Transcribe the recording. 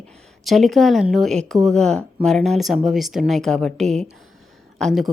చలికాలంలో ఎక్కువగా మరణాలు సంభవిస్తున్నాయి కాబట్టి అందుకు.